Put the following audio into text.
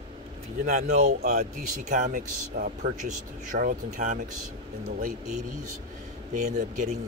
If you did not know, DC Comics purchased Charlton Comics in the late 80s. They ended up getting